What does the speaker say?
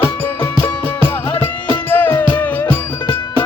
বাড়ি রে।